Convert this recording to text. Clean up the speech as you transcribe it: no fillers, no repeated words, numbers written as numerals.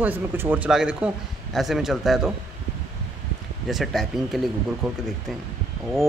इसमें कुछ और चला के देखूँ, ऐसे में चलता है तो जैसे टाइपिंग के लिए गूगल खोल के देखते हैं। ओ।